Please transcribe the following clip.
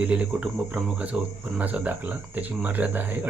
दिलेले कुटुंब प्रमुखाचा उत्पन्नाचा दाखला, त्याची मर्यादा आहे.